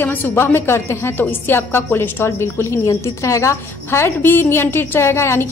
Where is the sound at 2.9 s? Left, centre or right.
Left.